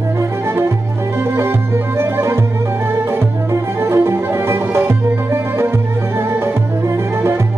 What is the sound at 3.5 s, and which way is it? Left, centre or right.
Music, right.